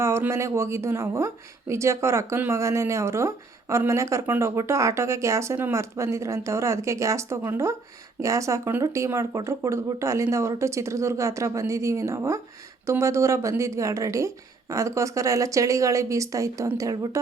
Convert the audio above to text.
ಅವ್ರ ಮನೆಗೆ ಹೋಗಿದ್ದು ನಾವು. ವಿಜಯಕ್ಕ ಅವ್ರ ಅಕ್ಕನ ಮಗನೇ ಅವರು. ಅವ್ರ ಮನೆಗೆ ಕರ್ಕೊಂಡು ಹೋಗ್ಬಿಟ್ಟು ಆಟೋಗೆ ಗ್ಯಾಸೇನೋ ಮರ್ತು ಬಂದಿದ್ರಂತವ್ರು, ಅದಕ್ಕೆ ಗ್ಯಾಸ್ ತೊಗೊಂಡು ಗ್ಯಾಸ್ ಹಾಕ್ಕೊಂಡು ಟೀ ಮಾಡಿಕೊಟ್ರು. ಕುಡಿದ್ಬಿಟ್ಟು ಅಲ್ಲಿಂದ ಹೊರಟು ಚಿತ್ರದುರ್ಗ ಹತ್ರ ಬಂದಿದ್ದೀವಿ ನಾವು. ತುಂಬ ದೂರ ಬಂದಿದ್ವಿ ಆಲ್ರೆಡಿ. ಅದಕ್ಕೋಸ್ಕರ ಎಲ್ಲ ಚಳಿಗಾಳಿ ಬೀಸ್ತಾ ಇತ್ತು ಅಂತ ಹೇಳ್ಬಿಟ್ಟು.